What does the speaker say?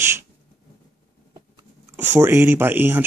480 by 800.